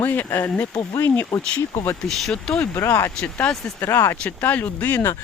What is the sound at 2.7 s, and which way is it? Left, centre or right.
Speech, left.